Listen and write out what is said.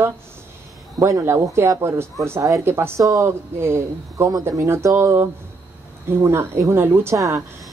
Bueno, la búsqueda por saber qué pasó, cómo terminó todo, es una lucha.